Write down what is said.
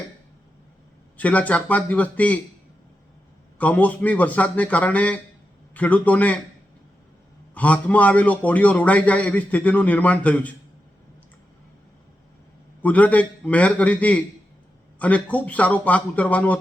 છેલ્લા 4-5 દિવસથી કમોસમી વરસાદને કારણે ખેડૂતોને હાથમાં આવેલો કોળિયો રોડાઈ જાય એવી સ્થિતિનું નિર્માણ થયું છે. કુદરતે મહેર કરી હતી અને ખૂબ સારો પાક ઉતરવાનો.